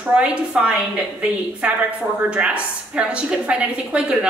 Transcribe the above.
Try to find the fabric for her dress. Apparently she couldn't find anything quite good enough.